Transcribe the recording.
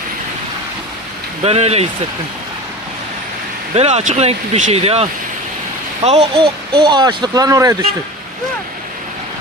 Ben öyle hissettim. Böyle açık renkli bir şeydi ha. Ha o ağaçlıkların oraya düştü.